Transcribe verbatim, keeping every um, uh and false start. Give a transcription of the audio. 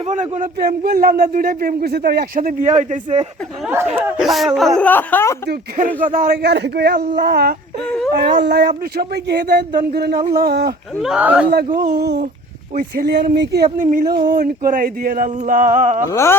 জীবনে কোনো প্রেম করলাম না, দুইটাই প্রেম করছে, তাই একসাথে বিয়ে হইতেছে। হায় আল্লাহ, দুঃখের কথা আর কারে কই আল্লাহ। আয় আল্লাহ, আপনি সবাইকে হেদায়েত দান করেন আল্লাহ। আল্লাহ গো, ওই ছেলে আর মেয়েকে আপনি মিলন করাই দিয়েন আল্লাহ। আল্লাহ।